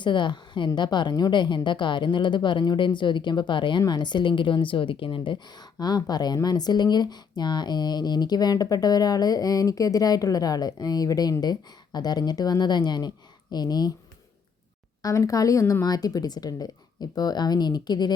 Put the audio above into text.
എന്താ പറഞ്ഞൂടെ, എന്താ കാര്യം എന്നുള്ളത് പറഞ്ഞൂടെ എന്ന് ചോദിക്കുമ്പോൾ പറയാൻ മനസ്സില്ലെങ്കിലോ എന്ന് ചോദിക്കുന്നുണ്ട്. ആ പറയാൻ മനസ്സില്ലെങ്കിൽ എനിക്ക് വേണ്ടപ്പെട്ട ഒരാൾ, എനിക്കെതിരായിട്ടുള്ള ഒരാൾ ഇവിടെയുണ്ട്, അതറിഞ്ഞിട്ട് വന്നതാണ് ഞാൻ. ഇനി അവൻ കളിയൊന്ന് മാറ്റി പിടിച്ചിട്ടുണ്ട്. ഇപ്പോൾ അവൻ എനിക്കെതിരെ.